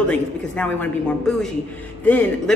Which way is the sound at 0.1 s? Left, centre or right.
Centre.